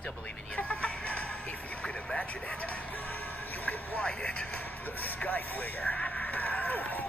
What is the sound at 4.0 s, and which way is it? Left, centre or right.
Speech, left.